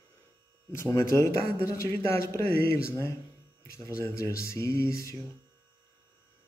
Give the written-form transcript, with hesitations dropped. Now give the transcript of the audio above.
Nesse momento eu tá dando atividade pra eles, né? A gente tá fazendo exercício.